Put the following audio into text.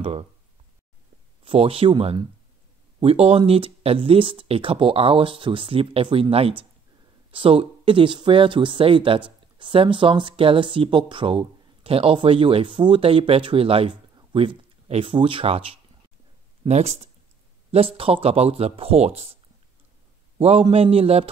For human, we all need at least a couple hours to sleep every night. So it is fair to say that Samsung's Galaxy Book Pro can offer you a full day battery life with a full charge. Next, let's talk about the ports. While many laptops